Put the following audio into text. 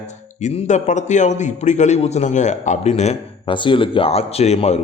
இந்த படத்தையா வந்து இப்படி கழுவி ஊற்றுனாங்க அப்படின்னு ரசிகர்களுக்கு ஆச்சரியமாக இருக்கும்.